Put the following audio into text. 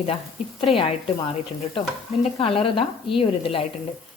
ഇതാ ഇത്രയായിട്ട് മാറിയിട്ടുണ്ട് കേട്ടോ. ഇതിന്റെ കളർ ഇതാ ഈ ഒരു ഇതിലായിട്ടുണ്ട്.